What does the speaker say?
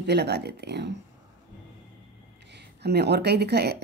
पे लगा देते हैं हम। हमें और कहीं दिखा।